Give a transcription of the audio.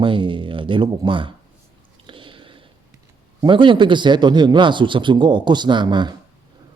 ไม่ได้ลบออกมา มันก็ยังเป็นกระแสต่อเนื่องล่าสุดซัมซุงก็ออกโฆษณามา